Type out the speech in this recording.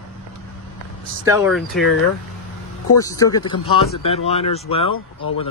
Stellar interior. Of course, you still get the composite bed liner as well, all with a